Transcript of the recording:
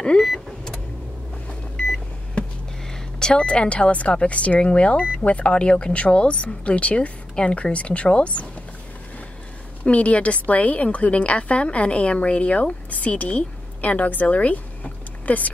Tilt and telescopic steering wheel with audio controls, Bluetooth, and cruise controls. Media display including FM and AM radio, CD, and auxiliary. This